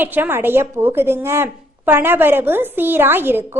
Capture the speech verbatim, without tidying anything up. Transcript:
அடைய போகுதுங்க. பணவரவு சீரா இருக்கும்.